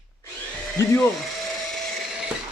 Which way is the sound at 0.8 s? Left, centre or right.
Left.